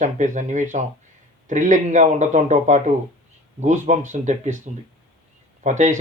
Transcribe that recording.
చంపే సన్నివేశం థ్రిల్లింగ్గా ఉండటంతో పాటు గూస్ బంప్స్ని తెప్పిస్తుంది. ఫతే.